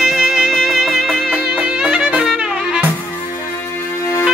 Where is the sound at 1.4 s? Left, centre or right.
Centre.